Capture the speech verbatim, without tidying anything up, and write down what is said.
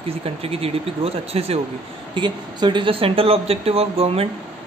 किसी कंट्री की G D P growth अच्छे से होगी, ठीक है। So it is the central objective of government.